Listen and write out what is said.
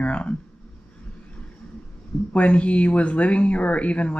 Your own. When he was living here, or even